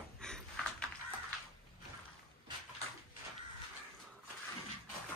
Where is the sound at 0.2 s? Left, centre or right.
Centre.